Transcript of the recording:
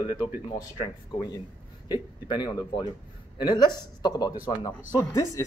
A little bit more strength going in, okay, depending on the volume. And then let's talk about this one now. So this is